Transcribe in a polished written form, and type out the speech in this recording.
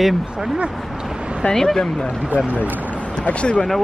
Actually, when I